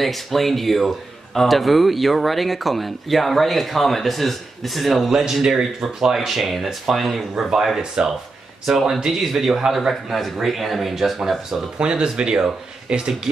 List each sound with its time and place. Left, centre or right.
0.0 s speech: centre
5.1 s speech: centre
11.8 s speech: right